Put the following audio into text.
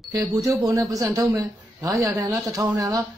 ကဲ ဗိုလ်ချုပ်ပုံနဲ့ ပိုက်ဆံထုတ်မယ်။ 500 တန်လား၊ 1000 တန်လား။